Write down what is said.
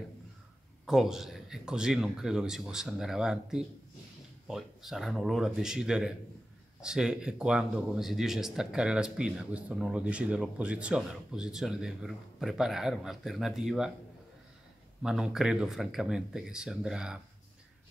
Cose, e così non credo che si possa andare avanti. Poi saranno loro a decidere se e quando, come si dice, staccare la spina. Questo non lo decide l'opposizione, l'opposizione deve preparare un'alternativa, ma non credo francamente che si andrà.